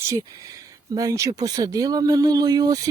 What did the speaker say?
Менше посадила минулої осені.